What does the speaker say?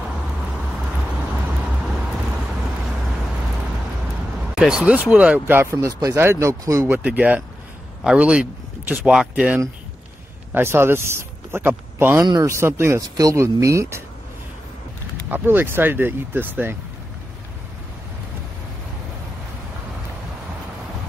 Okay, so this is what I got from this place. I had no clue what to get. I really just walked in. I saw this, like a bun or something that's filled with meat. I'm really excited to eat this thing.